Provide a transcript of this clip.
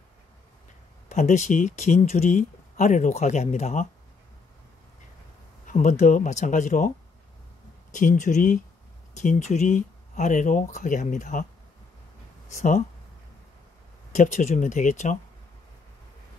반드시 긴 줄이 아래로 가게 합니다. 한 번 더 마찬가지로 긴 줄이 긴 줄이 아래로 가게 합니다. 그래서 겹쳐주면 되겠죠.